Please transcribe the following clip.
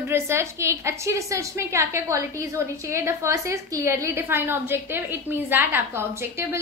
Research की एक अच्छी रिसर्च में क्या क्या क्वालिटीज होनी चाहिए। The first is clearly define objective. It means that आपका ऑब्जेक्टिव।